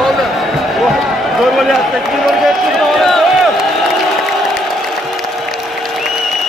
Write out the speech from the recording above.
Zo'r bo'lyapti. Zo'r ketdi, xudo.